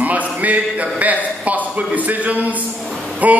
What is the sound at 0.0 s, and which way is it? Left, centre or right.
A man's voice, right.